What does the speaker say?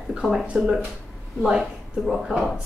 The comic to look like the rock art.